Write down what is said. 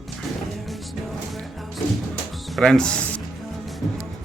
Friends.